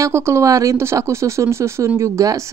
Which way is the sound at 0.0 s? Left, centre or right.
Right.